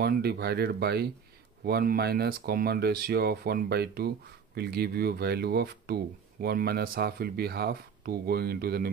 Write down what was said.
1 divided by 1 minus common ratio of 1 by 2 will give you a value of 2. 1 minus half will be half, 2 going into the